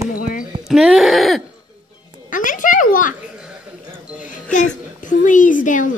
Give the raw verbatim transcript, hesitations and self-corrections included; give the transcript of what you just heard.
More. I'm gonna try to walk. Guys, please download.